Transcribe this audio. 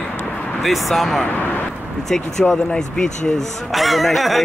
This summer. We take you to all the nice beaches, all the nice